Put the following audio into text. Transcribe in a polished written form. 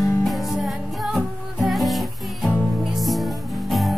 'Cause I know that you feel me somehow.